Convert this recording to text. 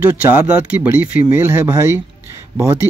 जो 4 दांत की बड़ी फीमेल है भाई, बहुत ही।